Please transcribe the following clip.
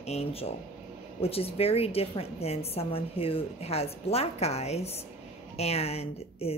angel, which is very different than someone who has black eyes and